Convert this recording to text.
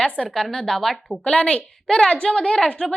सरकारनं दावा ठोकला नाही तर राज्यामध्ये राष्ट्रपती.